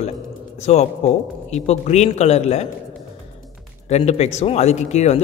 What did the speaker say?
so அப்போது இப்போ green கலரில் 2 பெக்ஸும் அதுக்கு கீழே வந்து